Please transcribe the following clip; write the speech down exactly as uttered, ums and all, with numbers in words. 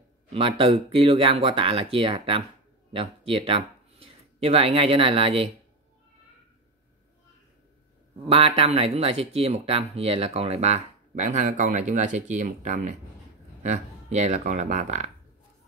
Mà từ kg qua tạ là chia trăm, đâu, chia trăm. Như vậy ngay chỗ này là gì? ba trăm này chúng ta sẽ chia một trăm, vậy là còn lại ba. Bản thân cái câu này chúng ta sẽ chia một trăm này ha, vậy là còn là ba tạ.